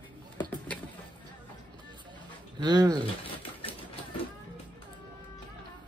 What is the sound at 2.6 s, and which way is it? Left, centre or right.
Speech, centre.